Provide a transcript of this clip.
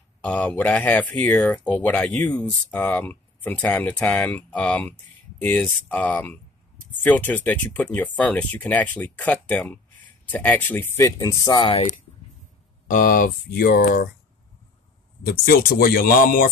What I have here, or what I use from time to time, is filters that you put in your furnace. You can actually cut them to actually fit inside of the filter where your lawnmower